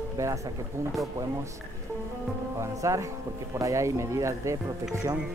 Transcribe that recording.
Ver hasta qué punto podemos avanzar, porque por ahí hay medidas de protección.